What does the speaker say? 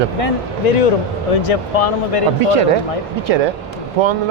Ben veriyorum. Önce puanımı vereyim. Bir kere puanını.